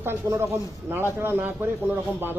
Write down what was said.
কোনো রকম নাড়াচাড়া না করে কোনো রকম বাঁধ।